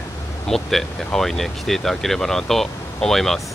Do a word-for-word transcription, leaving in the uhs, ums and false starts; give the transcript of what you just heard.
持ってハワイにね、来ていただければなと思います。